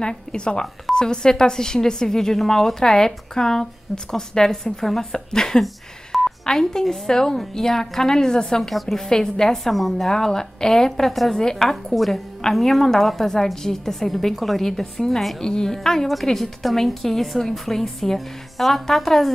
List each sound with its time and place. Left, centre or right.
0.0 s speech: left
9.8 s a woman's voice: centre
10.0 s speech: centre
11.7 s a woman's voice: centre
15.4 s a woman's voice: centre